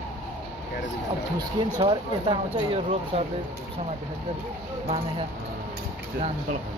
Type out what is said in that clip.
अब फुस्किन सर यता आउँछ, यो रोप सरले समातेर बाँधेर।